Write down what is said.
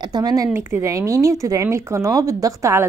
أتمنى انك تدعميني وتدعمي القناة بالضغط على.